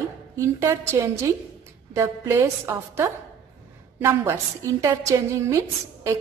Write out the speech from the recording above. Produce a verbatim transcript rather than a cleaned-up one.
Interchanging the place of the numbers. Interchanging means.